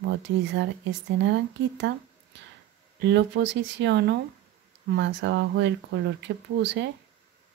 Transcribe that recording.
Voy a utilizar este naranjita, lo posiciono más abajo del color que puse.